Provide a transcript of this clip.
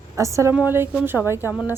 আসসালামু আলাইকুম, সবাই কেমন?